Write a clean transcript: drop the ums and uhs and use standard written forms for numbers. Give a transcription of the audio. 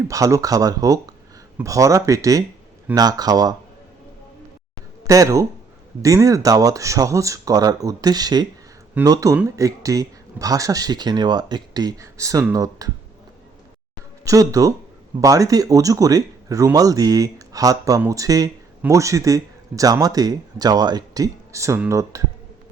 ভালো খাবার হোক, ভরা পেটে না খাওয়া। 13, দিনের দাওয়াত সহজ করার উদ্দেশ্যে নতুন একটি ভাষা শিখে নেওয়া একটি সুন্নত। 14, বাড়িতে অজু করে রুমাল দিয়ে হাত পা মুছে মসজিদে জামাতে যাওয়া একটি সুন্নত।